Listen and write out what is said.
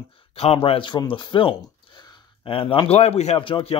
comrades from the film. And I'm glad we have Junkion.